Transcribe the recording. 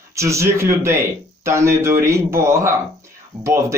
Чужих людей, та не дуріть Бога, бо в